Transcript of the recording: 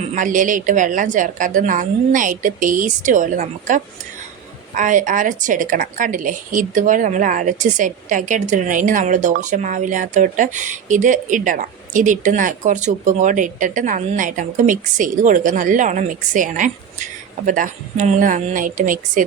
മല്ലിയില ഇട്ട് വെള്ളം ചേർക്കാതെ നന്നായിട്ട് പേസ്റ്റ് പോലെ നമുക്ക് അരച്ചെടുക്കണം. കണ്ടില്ലേ, ഇതുപോലെ നമ്മൾ അരച്ച് സെറ്റാക്കി എടുത്തിട്ടുണ്ട്. ഇനി നമ്മൾ ദോശമാവിനകത്തോട്ട് ഇത് ഇടണം. ഇതിട്ട് കുറച്ച് ഉപ്പും കൂടെ ഇട്ടിട്ട് നന്നായിട്ട് നമുക്ക് മിക്സ് ചെയ്ത് കൊടുക്കുക. നല്ലോണം മിക്സ് ചെയ്യണേ. അപ്പോൾ ദാ നമ്മൾ നന്നായിട്ട് മിക്സ് ചെയ്ത്.